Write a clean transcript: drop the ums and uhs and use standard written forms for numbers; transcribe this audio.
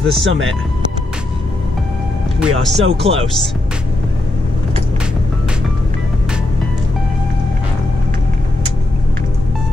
The summit. We are so close.